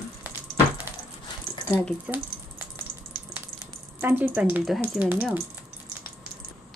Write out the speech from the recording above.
그거 하겠죠? 반질반질도 하지만요.